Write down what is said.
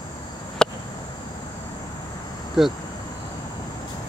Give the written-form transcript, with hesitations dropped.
끝.